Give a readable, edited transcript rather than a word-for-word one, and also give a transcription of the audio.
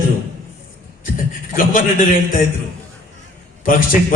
ಗೋಪಾಲ್ ರೆಡ್ಡಿ ಹೇಳ್ತಾ ಇದ್ರು ಪಕ್ಷಕ್ಕೆ.